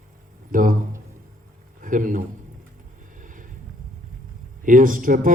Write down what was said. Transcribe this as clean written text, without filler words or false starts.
Do hymnu. Jeszcze.